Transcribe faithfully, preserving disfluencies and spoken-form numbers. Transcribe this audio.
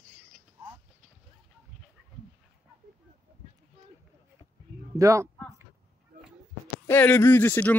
deux un. Et le but de Sadio.